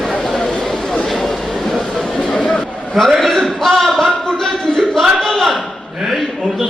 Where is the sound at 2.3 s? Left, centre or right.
Left.